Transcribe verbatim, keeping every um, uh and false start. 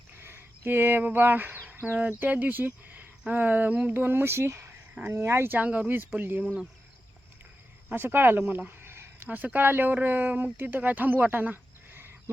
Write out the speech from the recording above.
की बाबा अं, त्या दिवशी अं, दोन म्हशी आणि आईच्या अंगावर वीज पडली म्हणून असं कळालं मला. असं कळाल्यावर अं, मग तिथं काय थांबू वाटाना.